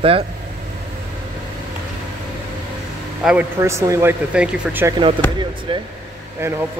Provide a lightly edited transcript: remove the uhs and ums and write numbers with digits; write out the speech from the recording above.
That. I would personally like to thank you for checking out the video today, and hopefully